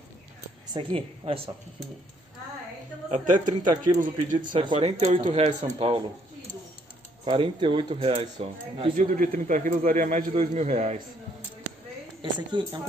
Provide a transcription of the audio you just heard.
Isso aqui, olha só. Até 30 quilos o pedido sai R$ 48 São Paulo. R$ 48 só. Um pedido de 30 quilos daria mais de R$ 2.000. Esse aqui é um